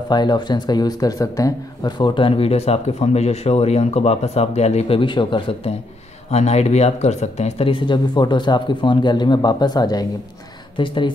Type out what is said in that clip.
File options का use कर सकते हैं और photo and videos आपके फ़ोन में जो शो हो रही है उनको वापस आप गैलरी पे भी शो कर सकते हैं, अनहाइड भी आप कर सकते हैं। इस तरीके से जो भी फ़ोटोज़ है आपकी फ़ोन गैलरी में वापस आ जाएंगे। तो इस तरीके।